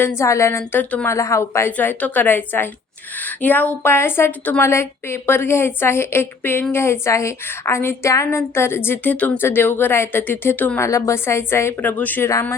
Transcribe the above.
झाल्यानंतर तुम्हाला हा उपाय जो आहे तो करायचा आहे. या उपायासाठी तुम्हाला एक पेपर घ्यायचा आहे, एक पेन घ्यायचा आहे आणि त्यानंतर जिथे तुमचं देवघर आहे तर तिथे तुम्हाला बसायचं आहे. प्रभू श्रीराम.